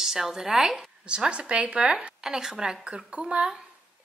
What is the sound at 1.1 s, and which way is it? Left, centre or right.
Speech, right.